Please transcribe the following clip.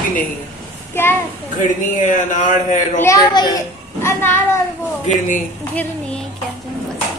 नहीं। क्या है? घिरनी है, अनार है, रॉकेट है। अनार और वो घिरनी। घिरनी है क्या?